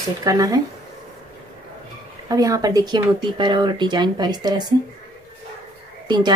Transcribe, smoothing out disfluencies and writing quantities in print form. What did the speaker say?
Set करना है। अब यहाँ पर देखिए मोती पर और डिजाइन पर इस तरह से 3-4।